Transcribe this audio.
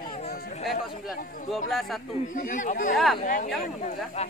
Eh, kok 9? 12-1. Ya, jangan mundur ya.